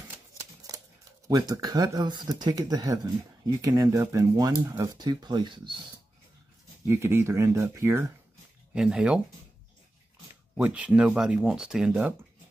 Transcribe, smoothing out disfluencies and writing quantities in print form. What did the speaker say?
With the cut of the ticket to heaven, you can end up in one of two places. You could either end up here in hell, which nobody wants to end up.